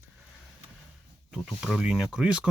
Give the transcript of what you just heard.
Тут управління круїз.